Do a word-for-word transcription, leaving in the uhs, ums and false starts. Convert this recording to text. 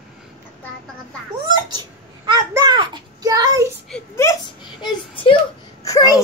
Look at that, guys! This is too crazy.